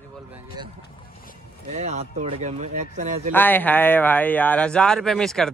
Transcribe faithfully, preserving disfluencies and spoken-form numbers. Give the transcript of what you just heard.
ए हाथ तोड़ के मैं एक्शन ऐसे। आए हाय भाई यार, हजार रुपये मिस कर।